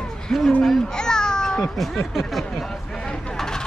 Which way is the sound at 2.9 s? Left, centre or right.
Centre.